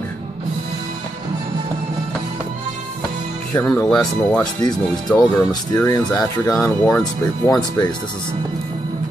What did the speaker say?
Can't remember the last time I watched these movies. Dogra, Mysterians, Atragon, War in Space. War in Space. This is.